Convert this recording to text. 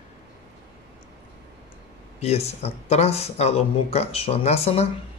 Pies atrás, Adho Mukha Svanasana.